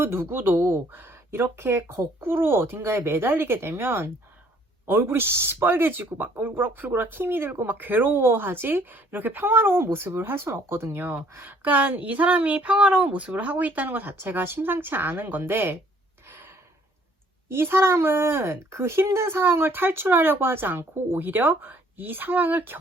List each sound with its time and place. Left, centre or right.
0.0 s speech: right
11.4 s a woman's voice: right
17.5 s speech: right